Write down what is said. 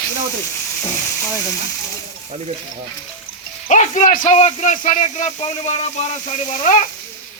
11, 11.25, 11.30, 11.45, 12, 12:30.